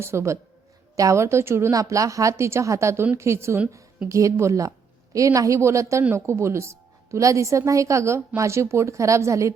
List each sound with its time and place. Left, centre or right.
0.0 s a woman's voice: right
1.7 s a woman's voice: right